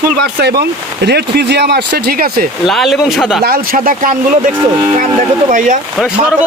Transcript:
ফুল বাচ্চা এবং red Friesian আসছে, ঠিক আছে? লাল এবং সাদা। লাল সাদা কানগুলো দেখছো? কান দেখো তো ভাইয়া। মানে।